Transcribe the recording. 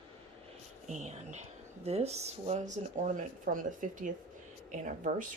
And this was an ornament from the 50th anniversary.